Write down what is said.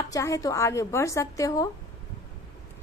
चाहे तो आगे बढ़ सकते हो।